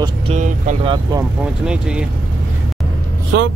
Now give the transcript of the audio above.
कल रात को हम पहुंचना ही चाहिए। सो।